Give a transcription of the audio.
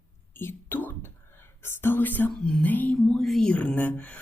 І тут сталося неймовірне.